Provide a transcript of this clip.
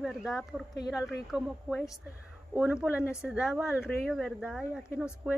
¿Verdad? Porque ir al río como cuesta. Uno por la necesidad va al río, ¿verdad? Y aquí nos cuesta.